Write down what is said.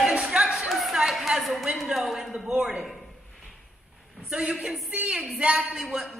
Construction site has a window in the boarding, so you can see exactly what